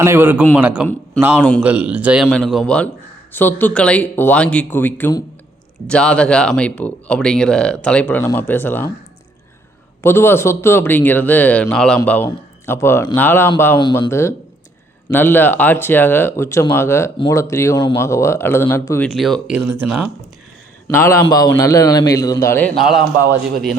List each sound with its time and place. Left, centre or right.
0.0 s a man's voice: centre
10.0 s speech: centre
20.9 s speech: centre